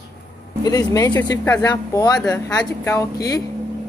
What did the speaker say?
Infelizmente eu tive que fazer uma poda radical aqui.